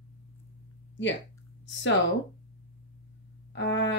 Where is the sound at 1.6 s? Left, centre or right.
Left.